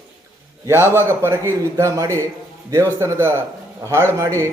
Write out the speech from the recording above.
ಯಾವಾಗ ಪರಕೀಯರು ಯುದ್ಧ ಮಾಡಿ ದೇವಸ್ಥಾನದ ಹಾಳು ಮಾಡಿ.